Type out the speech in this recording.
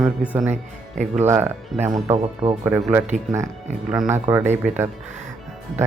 পিছনে এগুলা diamond top up top করে, এগুলা ঠিক না, এগুলা না করাটাই বেটার।